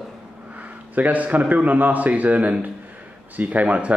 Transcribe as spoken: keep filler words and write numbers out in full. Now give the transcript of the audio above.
So I guess kind of building on last season, and so you came on at